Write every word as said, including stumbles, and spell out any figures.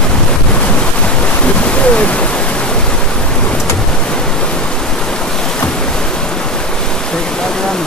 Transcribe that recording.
Pretty big. Take it back around the